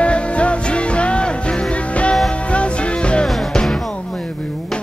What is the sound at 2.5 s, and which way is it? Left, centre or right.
Music, left.